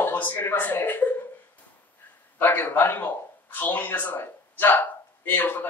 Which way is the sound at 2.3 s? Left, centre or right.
Left.